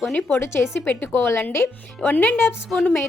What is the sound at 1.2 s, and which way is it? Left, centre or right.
Speech, left.